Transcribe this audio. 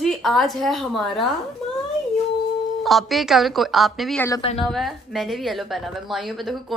जी आज है हमारा मायो। आप ही क्या, आपने भी येलो पहना हुआ है, मैंने भी येलो पहना हुआ है। माइयों पे देखो।